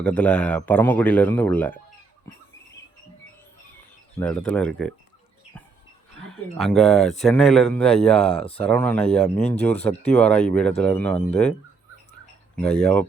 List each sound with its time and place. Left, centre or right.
0.0 s speech: centre
4.2 s speech: centre
6.3 s speech: centre
8.2 s speech: centre
8.6 s speech: centre
12.2 s a sound: centre